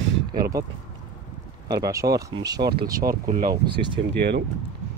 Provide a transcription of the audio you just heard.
يربط 4 شهور، 5 شهور، 3 شهور، كل système ديالو.